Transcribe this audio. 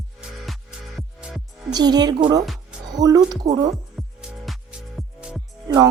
জিরের গুঁড়ো, হলুদ গুঁড়ো,